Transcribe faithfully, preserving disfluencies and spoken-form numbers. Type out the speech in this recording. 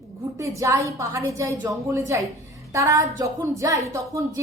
ঘুরতে যাই, পাহাড়ে যাই, জঙ্গলে যাই, তারা যখন যাই তখন যে।